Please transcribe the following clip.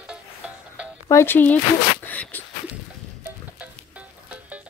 Right, you can.